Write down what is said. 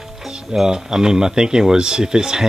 I mean, my thinking was if it's